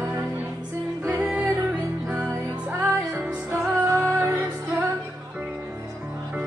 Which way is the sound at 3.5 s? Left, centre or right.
Right.